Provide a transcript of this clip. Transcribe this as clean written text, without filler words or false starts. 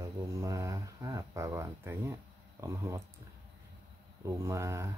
Rumah apa lantainya? Rumah.